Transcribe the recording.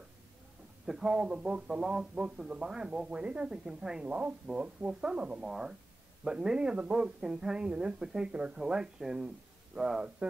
To call the book the Lost Books of the Bible when it doesn't contain lost books. Well, some of them are, but many of the books contained in this particular collection